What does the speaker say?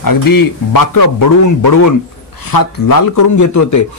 अगदी बाकं बडवून बडवून हात लाल करून घेत होते.